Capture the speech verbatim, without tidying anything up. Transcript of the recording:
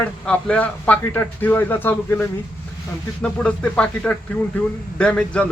आपल्या पाकिटात ठेवायला चालू केलं मी आणि तिथनं पुढंच ते पाकिटात ठेवून ठेवून डॅमेज झालं.